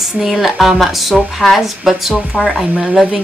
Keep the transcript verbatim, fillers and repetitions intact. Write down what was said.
Snail um, soap has, but so far I'm loving.